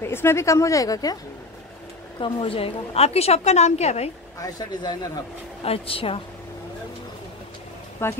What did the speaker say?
इसमें भी कम हो जाएगा क्या? कम हो जाएगा। आपकी शॉप का नाम क्या है भाई? Ayesha designer hub. अच्छा, बाकी।